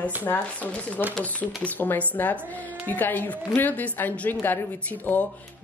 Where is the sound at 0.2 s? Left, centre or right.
Left.